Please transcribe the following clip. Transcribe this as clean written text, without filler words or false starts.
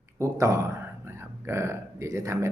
อุต่อนะครับ ก็เดี๋ยวจะทำแบบ